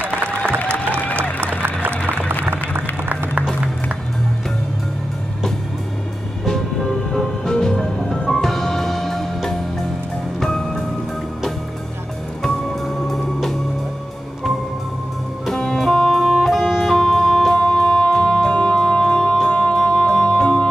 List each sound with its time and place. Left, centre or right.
1.4 s applause: right
2.0 s music: right
6.4 s music: centre
12.8 s music: centre
15.4 s music: centre
17.5 s music: centre